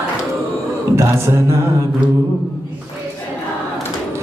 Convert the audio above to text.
ದಾಸನಾಗು.